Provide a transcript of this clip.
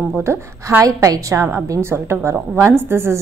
போது ஹாய் பைசார்ம் அப்படின்னு சொல்லிட்டு வரும். Once this is